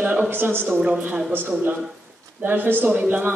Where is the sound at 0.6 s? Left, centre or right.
Centre.